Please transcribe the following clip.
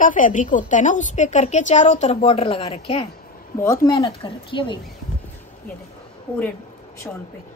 का फैब्रिक होता है ना, उस पे करके चारों तरफ बॉर्डर लगा रखे हैं। बहुत मेहनत कर रखी है भाई। ये देखो पूरे शॉल पे।